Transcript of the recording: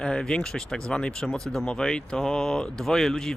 Większość tak zwanej przemocy domowej to dwoje ludzi.